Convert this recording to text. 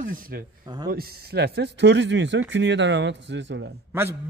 Ishlasangiz 400 ming so'm kuniga daromad qilsangiz bo'ladi. Mana shu.